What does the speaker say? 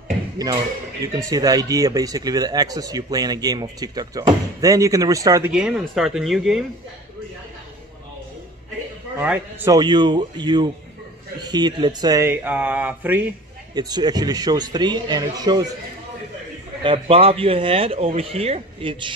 You know, you can see the idea basically with the X's, you play in a game of tic-tac-toe. Then you can restart the game and start a new game. All right, so you hit, let's say, 3. It actually shows 3, and it shows above your head over here. It